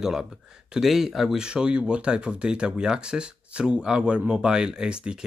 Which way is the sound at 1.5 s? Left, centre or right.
Centre.